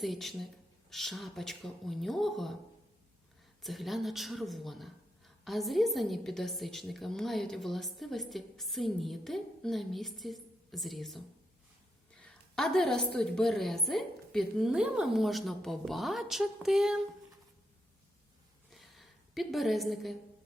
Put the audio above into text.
Підосичник. Шапочка у нього цегляна червона, а зрізані підосичники мають властивості синіти на місці зрізу. А де ростуть берези, під ними можна побачити підберезники.